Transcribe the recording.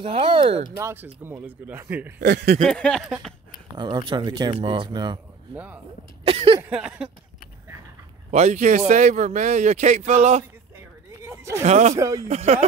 Her. Obnoxious. Come on, let's go down here. I'm turning the camera off now. Nah. Why you can't save her, man? Your cape fell off? Huh? Tell you.